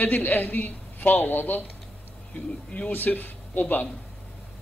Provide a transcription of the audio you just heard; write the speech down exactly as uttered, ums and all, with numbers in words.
النادي الأهلي فاوض يوسف أوباما.